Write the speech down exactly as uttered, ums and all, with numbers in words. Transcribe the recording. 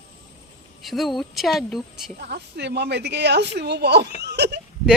শুধু উঠছে আর ডুবছে। আসছে মাম, এদিকেই আসছে। ও বাবা।